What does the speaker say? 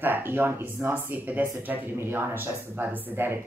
I on iznosi 54 miliona 629.